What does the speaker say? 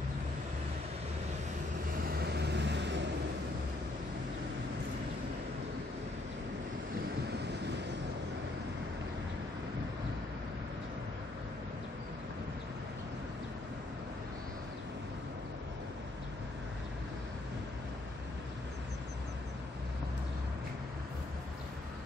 (no speech)